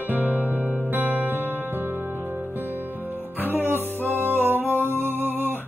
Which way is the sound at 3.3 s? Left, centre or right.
Right.